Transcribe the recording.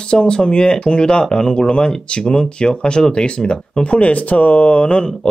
합성 섬유의 종류다라는 걸로만 지금은 기억하셔도 되겠습니다. 그럼 폴리에스터는